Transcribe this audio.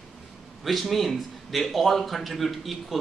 Which means they all contribute equal.